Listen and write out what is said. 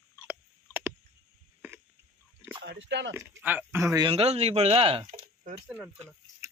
அடிச்சிட்டானா? எங்க தூக்கி போடுதா? பெருசு நினைச்சேன்.